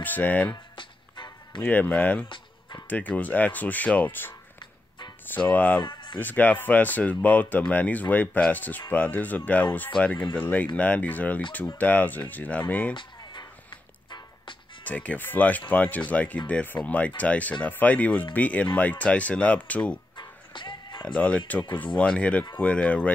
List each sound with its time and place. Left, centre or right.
0.0 s speech: left
0.7 s music: left
1.6 s speech: left
4.6 s music: left
5.3 s speech: left
5.8 s speech: left
6.1 s speech: left
12.9 s music: left
14.9 s speech: centre
20.2 s music: left
21.0 s speech: centre